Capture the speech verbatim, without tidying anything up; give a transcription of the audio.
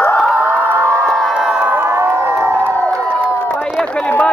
Поехали.